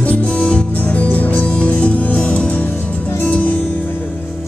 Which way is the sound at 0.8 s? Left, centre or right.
Left.